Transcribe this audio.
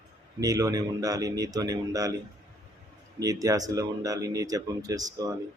నీలోనే ఉండాలి, నీతోనే ఉండాలి, నీ ధ్యాసలో ఉండాలి, నీ జపం చేసుకోవాలి.